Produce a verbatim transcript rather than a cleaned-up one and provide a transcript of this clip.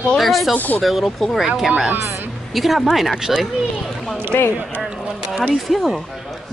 They're so cool. They're little Polaroid cameras. You can have mine, actually. Babe, how do you feel?